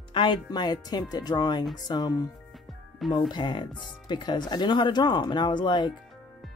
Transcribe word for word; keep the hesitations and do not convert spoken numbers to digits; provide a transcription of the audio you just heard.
I my attempt at drawing some mopads because I didn't know how to draw them, and I was like,